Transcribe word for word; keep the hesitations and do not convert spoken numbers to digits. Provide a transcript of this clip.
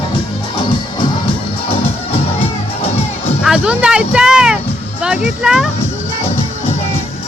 अजून जायचंय, बघितलं.